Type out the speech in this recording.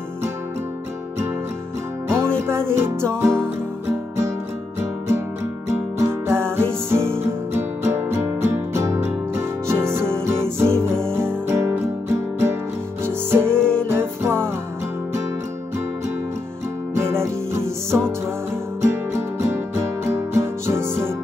On n'est pas des tendres par ici. Je sais les hivers, je sais le froid, mais la vie sans toi, je sais.